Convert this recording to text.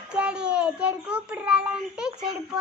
சரி சரி கூப்பிடுறாளான்ட்டு சரி.